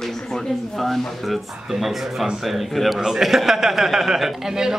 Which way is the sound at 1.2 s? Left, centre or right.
Centre.